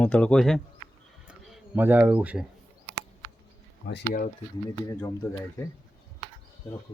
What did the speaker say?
તડકો છે, મજા આવે એવું છે. હવે શિયાળો ધીમે ધીમે જમતો જાય છે. ચલો.